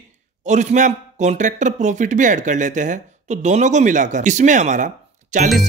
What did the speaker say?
और इसमें आप कॉन्ट्रैक्टर प्रॉफिट भी ऐड कर लेते हैं, तो दोनों को मिलाकर इसमें हमारा 40।